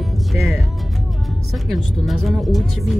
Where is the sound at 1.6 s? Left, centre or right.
Centre.